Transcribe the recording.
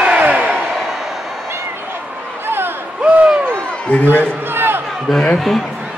Lady ready? The anthem?